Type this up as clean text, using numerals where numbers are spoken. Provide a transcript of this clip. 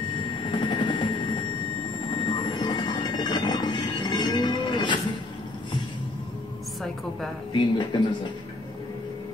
Psychopath. तीन victim है sir.